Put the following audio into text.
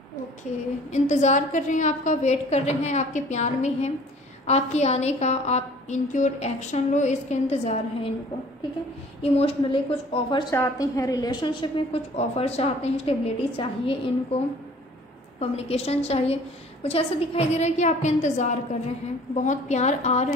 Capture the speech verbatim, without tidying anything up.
Okay, इंतज़ार कर रहे हैं आपका, वेट कर रहे हैं, आपके प्यार में हैं, आपके आने का, आप इनकी ओर एक्शन लो, इसके इंतज़ार है इनको, ठीक है। इमोशनली कुछ ऑफर चाहते हैं, रिलेशनशिप में कुछ ऑफर चाहते हैं, स्टेबिलिटी चाहिए इनको, कम्युनिकेशन चाहिए। कुछ ऐसा दिखाई दे रहा है कि आपका इंतज़ार कर रहे हैं, बहुत प्यार आ रहा है।